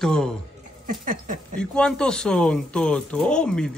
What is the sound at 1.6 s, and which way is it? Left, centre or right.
Speech, centre.